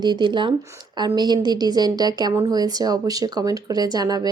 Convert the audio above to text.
দিলাম। আর মেহেন্দি ডিজাইনটা কেমন হয়েছে অবশ্যই কমেন্ট করে জানাবেন।